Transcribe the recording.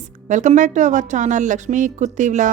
Welcome back to our channel Lakshmi Kurti.